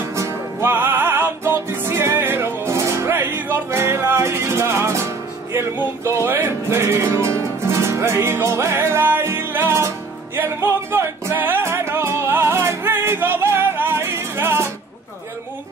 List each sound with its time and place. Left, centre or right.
0.1 s music: right